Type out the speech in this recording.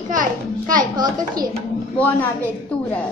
Cai, Cai, coloca aqui. Bonaventura.